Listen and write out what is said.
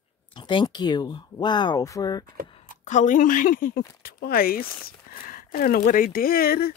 Thank you. Wow, for calling my name twice. I don't know what I did.